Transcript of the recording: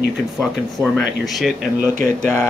You can fucking format your shit and look at that.